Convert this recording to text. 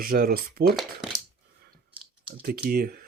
Pajero Sport. Такі.